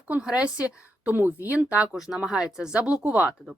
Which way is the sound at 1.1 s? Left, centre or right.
Right.